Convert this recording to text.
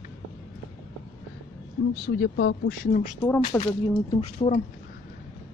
Ну, судя по опущенным шторам, по задвинутым шторам,